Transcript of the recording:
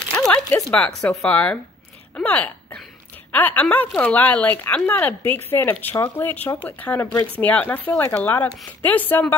I like this box so far. I'm not gonna lie, like, I'm not a big fan of chocolate. Chocolate kind of breaks me out, and I feel like there's some